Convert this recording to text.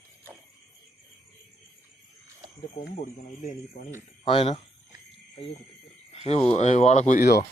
എന്റെ കൊമ്പൊടിക്കണം, ഇല്ല എനിക്ക് പണി കിട്ടും. അതിനാ കയ്യെ കുത്തി. ഈ വാളക്കു ഇതോ?